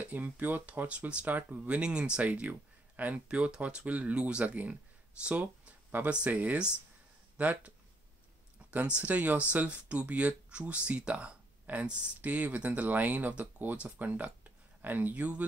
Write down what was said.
Impure thoughts will start winning inside you and pure thoughts will lose again. So Baba says that consider yourself to be a true Seeta and stay within the line of the codes of conduct, and you will